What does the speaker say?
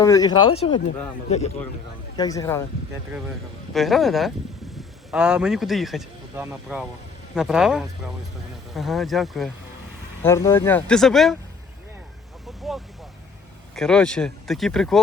Ви грали сьогодні? Да, ми з Мотором грали. Як зіграли? 5-3 виграли. Виграли, так? Да? А мені куди їхати? Туди направо. Направо? З правої сторони. Так. Ага, дякую. Гарного дня. Ти забив? Ні, на футбол хіба. Коротше, такий прикол.